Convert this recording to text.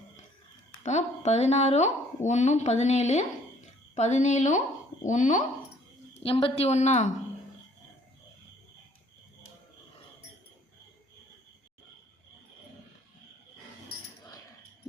இப்போ 16 1 17, 17 1 81.